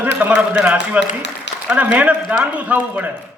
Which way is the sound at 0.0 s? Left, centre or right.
Right.